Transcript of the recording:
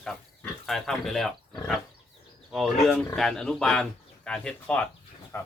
ครับถ่ายทำไปแล้วนะครับ เอาเรื่องการอนุบาลการเฮ็ดคลอดนะครับ